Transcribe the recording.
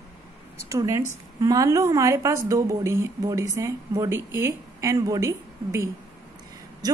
Students, मान लो हमारे पास दो बॉडीज हैं, body A and body B। जो